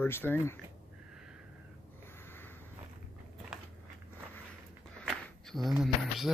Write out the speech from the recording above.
Thing. So then there's